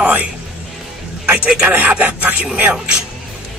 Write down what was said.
I gotta have that fucking milk.